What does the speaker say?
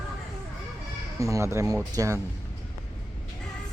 Mga remote yan.